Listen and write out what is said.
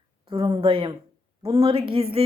durumdayım. Bunları gizledim.